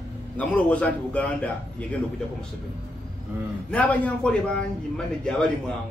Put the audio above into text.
Nga mulowooza nti Buganda yegenda okujjako Museveni. N'Abanyankole bangi, manager abali mwangu.